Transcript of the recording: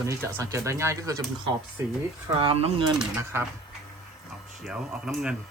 ตัวนี้จะสังเกตได้ง่ายก็คือจะเป็นขอบสีครามน้ำเงินนะครับ ออกเขียวออกน้ำเงิน